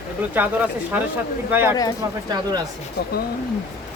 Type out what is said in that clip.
এগুলো চাদর আছে 7.5 feet by 8 fit মাপের চাদর আছে। কখন?